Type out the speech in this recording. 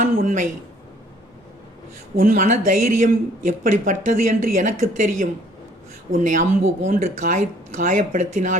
உண்மை. உன் மன தைரியம் எப்படிப்பட்டது என்று எனக்கு தெரியும். உன்னை அம்பு போன்று காயப்படுத்தினால்.